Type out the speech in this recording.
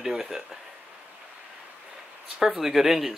Do with it. It's a perfectly good engine.